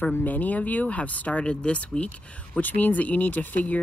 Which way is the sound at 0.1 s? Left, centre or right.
Left.